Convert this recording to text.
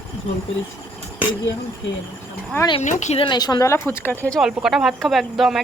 ঝোল করেছি, গিয়ে এখন খেয়ে নে। আমার এমনিও খিদে নেই, সন্ধ্যাবেলা ফুচকা খেয়েছি, অল্প কটা ভাত খাবো একদম।